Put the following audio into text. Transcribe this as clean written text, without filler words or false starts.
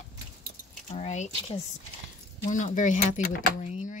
All right, because we're not very happy with the rain right